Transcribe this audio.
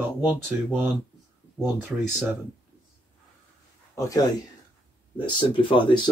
121137. Okay, let's simplify this